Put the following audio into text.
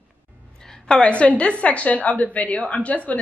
Alright, so in this section of the video, I'm just going to